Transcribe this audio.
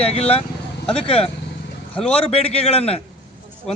ಆಗಿಲ್ಲ. ಅದಕ್ಕೆ ಹಲವಾರು ಬೇಡಿಕೆಗಳನ್ನು.